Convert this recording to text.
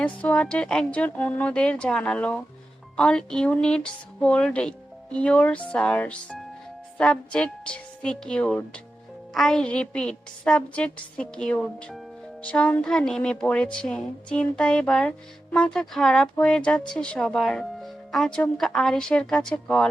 সোয়াটের একজন অন্যদের জানালো, all units hold your search, subject secured. I repeat, subject secured. সন্ধ্যা নেমে পড়েছে। চিন্তা এবার মাথা খারাপ হয়ে যাচ্ছে সবার। আচমকা আরিশের কাছে কল।